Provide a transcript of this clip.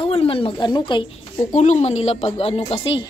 Bawal man mag-ano kay kukulong man nila pag ano kasi.